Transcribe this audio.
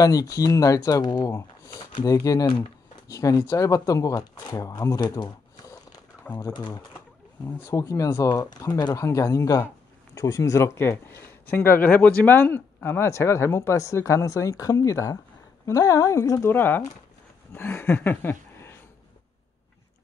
기간이 긴 날짜고 4개는 기간이 짧았던 것 같아요. 아무래도 속이면서 판매를 한 게 아닌가 조심스럽게 생각을 해보지만 아마 제가 잘못 봤을 가능성이 큽니다. 유나야, 여기서 놀아.